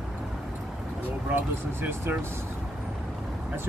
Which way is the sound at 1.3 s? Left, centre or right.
Right.